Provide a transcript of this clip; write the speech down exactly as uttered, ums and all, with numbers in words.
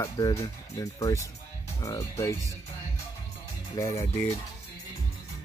Better than first uh, base that I did.